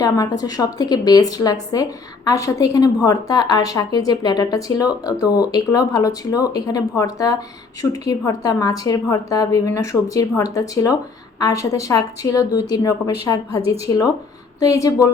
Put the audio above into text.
আমার কাছে সব থেকে বেস্ট লাগছে। আর সাথে এখানে ভর্তা আর শাকের যে প্ল্যাটারটা ছিল, তো এগুলোও ভালো ছিল। এখানে ভর্তা, শুটকির ভর্তা, মাছের ভর্তা, বিভিন্ন সবজির ভর্তা ছিল, আর সাথে শাক ছিল, 2-3 রকমের শাক ভাজি ছিল। তো এই যে।